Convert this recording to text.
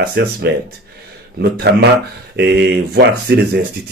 Assessment, notamment voir si les institutions.